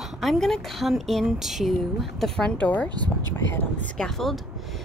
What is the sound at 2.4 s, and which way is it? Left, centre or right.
Speech, left.